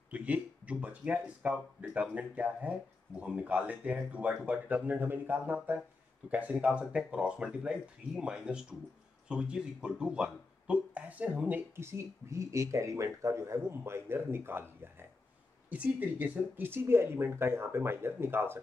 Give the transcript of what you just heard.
तो ये जो बच गया इसका डिटर्मिनेंट क्या है वो हम निकाल लेते हैं। 2 बाय 2 का डिटर्मिनेंट हमें निकालना आता है, तो कैसे निकाल सकते हैं, cross multiply 3 - 2, so which is equal to 1। तो ऐसे हमने किसी भी एक एलिमेंट का जो है वो माइनर निकाल लिया है। इसी तरीके से हम किसी भी एलिमेंट का यहाँ पे माइनर निकाल सकते हैं।